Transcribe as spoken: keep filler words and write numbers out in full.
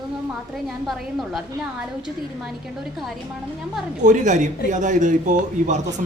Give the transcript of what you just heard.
മാത്രമേ ഞാൻ പറയുന്നുള്ളൂ. അത് പിന്നെ ആലോചിച്ച് തീരുമാനിക്കേണ്ട ഒരു കാര്യമാണെന്ന് ഞാൻ പറഞ്ഞു. ഒരു കാര്യം, ഈ അതായത് ഇപ്പോൾ ഈ വാർത്താ.